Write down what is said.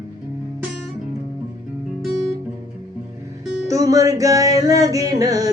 তোমার গায়ে লাগে না।